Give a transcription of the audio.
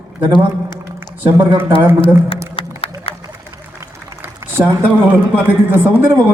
धन्यवाद. 100 ग्राम टाळ्या मंडळ. शांताबाई वळून पाहते, तिचं सौंदर्य बघून.